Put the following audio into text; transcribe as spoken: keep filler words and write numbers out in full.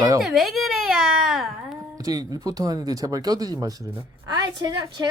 왜 그래야? 저기 reporting 하는데 제발 껴들지 마시려나? 아, 제가 제가.